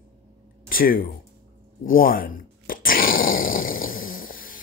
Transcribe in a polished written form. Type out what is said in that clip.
2, 1.